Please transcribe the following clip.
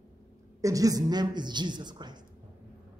And his name is Jesus Christ.